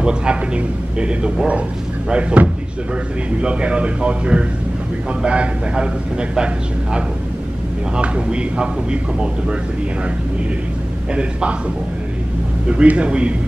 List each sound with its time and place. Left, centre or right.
0.0 s a man's voice: centre
12.6 s a man's voice: centre